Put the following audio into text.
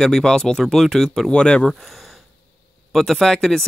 That'd be possible through Bluetooth, but whatever. But the fact that it